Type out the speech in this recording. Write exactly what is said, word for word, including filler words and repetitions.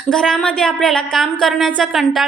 घरामध्ये आपल्याला काम करण्याचा कंटाळा.